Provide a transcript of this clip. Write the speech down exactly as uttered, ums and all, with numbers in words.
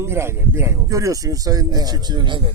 Bir ay, bir ay oldu. Görüyorsunuz sayın Evet, çiftçilerimiz. Evet.